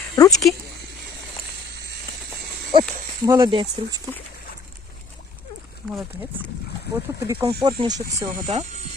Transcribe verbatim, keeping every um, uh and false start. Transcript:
Ручки. От, молодець, ручки. Молодець. От тут тобі комфортніше всього, так? Да?